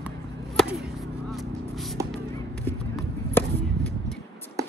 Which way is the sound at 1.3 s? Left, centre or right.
Centre.